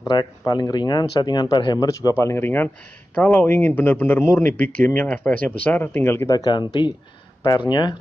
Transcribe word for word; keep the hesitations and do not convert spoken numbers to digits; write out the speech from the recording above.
Track paling ringan, settingan per hammer juga paling ringan. Kalau ingin benar-benar murni big game yang F P S-nya besar, tinggal kita ganti pernya.